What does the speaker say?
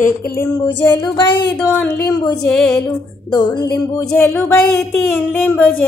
एक लिंबू झेलू बाई, दोन लिंबू झेलू, दोन लिंबू झेलू बाई, तीन लिंबू.